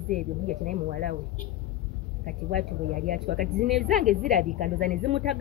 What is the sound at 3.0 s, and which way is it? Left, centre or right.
Speech, right.